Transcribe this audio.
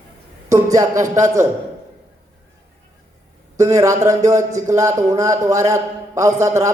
तुमच्या कष्टाचं, तुम्ही रात्रंदिवस चिखलात, उन्हात, वाऱ्यात, पावसात.